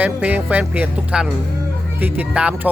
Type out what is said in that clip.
นเพลงแฟนเพจทุกท่านที่ติดตามชม